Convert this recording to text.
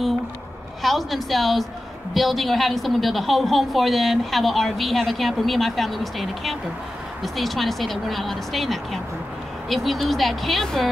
House themselves, building or having someone build a whole home for them, have an RV, have a camper. Me and my family, we stay in a camper. The city's trying to say that we're not allowed to stay in that camper. If we lose that camper,